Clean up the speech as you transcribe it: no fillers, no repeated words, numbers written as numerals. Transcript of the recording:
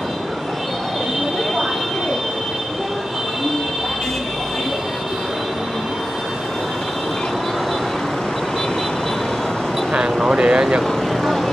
Hàng nội địa Nhật.